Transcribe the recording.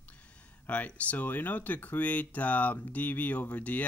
Alright, so in order to create dv over dx,